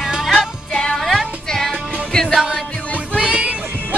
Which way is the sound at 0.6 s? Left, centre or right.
Left.